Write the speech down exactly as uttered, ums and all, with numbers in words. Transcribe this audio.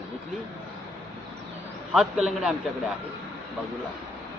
घेतली. हातकणंगले आमच्याकडे आहे बाजूला.